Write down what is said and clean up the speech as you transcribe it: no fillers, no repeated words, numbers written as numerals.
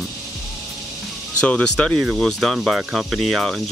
So the study that was done by a company out in